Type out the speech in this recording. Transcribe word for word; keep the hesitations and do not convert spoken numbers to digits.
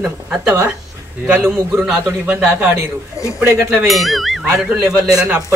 అత్తవా? గల్లు ముగ్గురు నాతో ఇబ్బంది దాకా ఆడిర్రు, ఇప్పుడే గట్ల వేయరు, ఆడటోళ్ళు ఎవరు లేరని అప్ప.